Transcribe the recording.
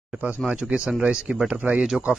मेरे पास में आ चुकी है सनराइज की बटरफ्लाई है जो काफ़ी।